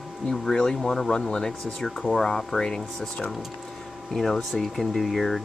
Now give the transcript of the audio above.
You really want to run Linux as your core operating system, you know, so you can do your